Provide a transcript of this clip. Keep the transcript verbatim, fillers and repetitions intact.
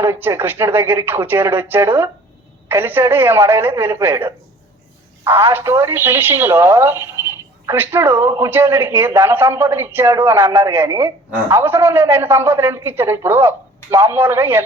వచ్చే కృష్ణుడి దగ్గరికి కుచేలుడు వచ్చాడు, కలిశాడు, ఏం అడగలేదు, వెళ్ళిపోయాడు. ఆ స్టోరీ ఫినిషింగ్ లో కృష్ణుడు కుచేలుడికి ధన సంపదలు ఇచ్చాడు అని అన్నారు కానీ ఆ. అవసరం లేని ఆయన సంపదలు ఎందుకు ఇచ్చాడు? ఇప్పుడు మామూలుగా.